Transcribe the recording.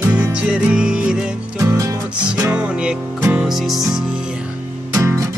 Alleggerire le emozioni e così sia.